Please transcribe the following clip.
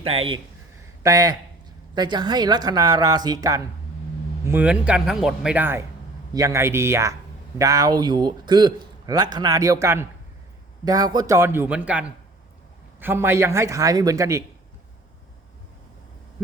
แต่อีก แต่จะให้ลัคนาราศีกัน เหมือนกันทั้งหมดไม่ได้ ยังไงดีอะดาวอยู่คือลัคนาเดียวกัน ดาวก็จรอยู่เหมือนกัน ทำไมยังให้ทายไม่เหมือนกันอีก